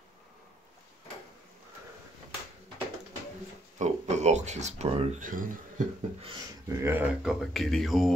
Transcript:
Oh, the lock is broken. Yeah, got a giddy horse.